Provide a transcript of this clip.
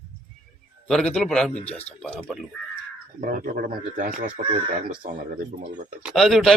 త్వరగతిలో ప్రారంభించేస్తాం ఆ పనులు కూడా. అమరావతిలో కూడా మనకి క్యాన్సర్ హాస్పిటల్ ప్రారంభిస్తా ఉన్నారు కదా, ఇప్పుడు మొదలు పెట్టారు? అది టైం.